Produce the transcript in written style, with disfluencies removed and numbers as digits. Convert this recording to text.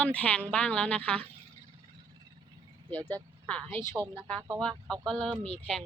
มแทงบ้างแล้วนะคะ เดี๋ยวจะหาให้ชมนะคะ เพราะว่าเขาก็เริ่มมีแทง